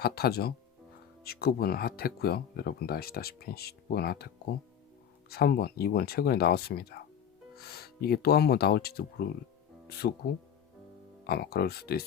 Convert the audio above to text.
핫하죠. 19번은 핫했고요. 여러분도 아시다시피 19번 핫했고 3번, 2번 최근에 나왔습니다. 이게 또 한번 나올지도 모를 수고 아마 그럴 수도.